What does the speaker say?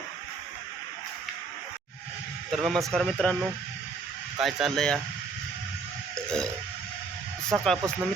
तर नमस्कार मित्रांनो, काय चाललंय या सकाळपासून?